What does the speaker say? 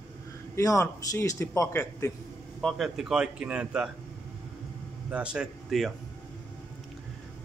Ihan siisti paketti kaikkineen tää setti. Ja